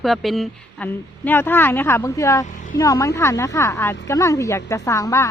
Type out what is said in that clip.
เพื่อเป็นอันแนวทางเนี่ยค่ะบางเทื่อพี่น้องบางท่านนะคะอาจกำลังที่อยากจะสร้างบ้าน